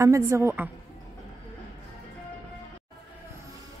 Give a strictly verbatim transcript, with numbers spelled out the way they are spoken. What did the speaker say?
un mètre zéro un.